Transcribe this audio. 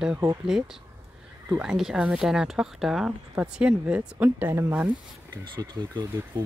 Hochlädt, du eigentlich aber mit deiner Tochter spazieren willst und deinem Mann.